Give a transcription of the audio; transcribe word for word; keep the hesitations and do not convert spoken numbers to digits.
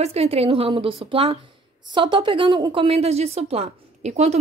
Depois que eu entrei no ramo do suplá, só tô pegando encomendas de suplá. E quanto